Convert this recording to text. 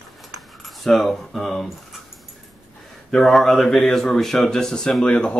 So there are other videos where we show disassembly of the whole